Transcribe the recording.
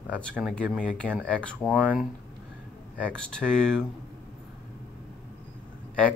That's going to give me again x1, x2,